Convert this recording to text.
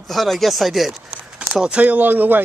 The hood, I guess I did. So I'll tell you along the way.